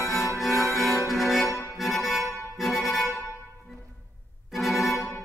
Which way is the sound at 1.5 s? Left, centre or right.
Left.